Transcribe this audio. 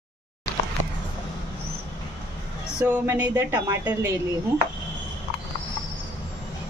मैंने इधर टमाटर ले ली हूँ।